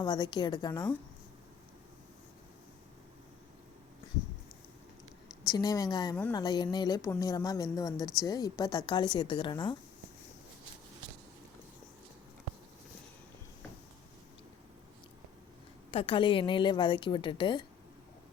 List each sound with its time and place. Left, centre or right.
0.0 s a woman's voice: centre
5.5 s a woman's voice: centre
15.9 s a woman's voice: centre